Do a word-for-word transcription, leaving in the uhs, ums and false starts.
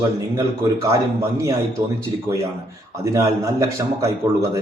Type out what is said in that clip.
നിങ്ങൾക്കൊരു കാര്യം ഭംഗിയായി തോന്നിച്ചിരിക്കുകയാണ്. അതിനാൽ നല്ല ക്ഷമ കൈക്കൊള്ളുക.